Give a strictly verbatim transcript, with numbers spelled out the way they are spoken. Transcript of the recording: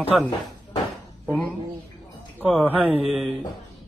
ท่าน ผม ก็ให้